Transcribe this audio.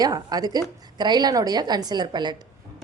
அதுக்கு கிரைலானுடைய concealer ballot.